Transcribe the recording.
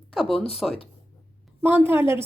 Kabuğunu soydum. Mantarları